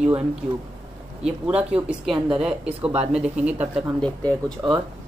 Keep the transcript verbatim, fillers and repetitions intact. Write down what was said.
U M cube. ये पूरा cube इसके अंदर है, इसको बाद में देखेंगे, तब तक हम देखते हैं कुछ और।